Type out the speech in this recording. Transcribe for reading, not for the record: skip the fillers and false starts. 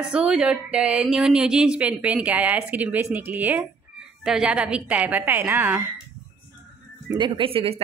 Shoes और new new jeans pant पहन के आया आइसक्रीम बेचने के लिए, तब ज़्यादा बिकता है, पता है ना। देखो कैसे बेचता।